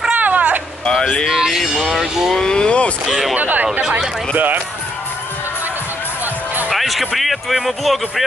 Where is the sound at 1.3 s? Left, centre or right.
Centre.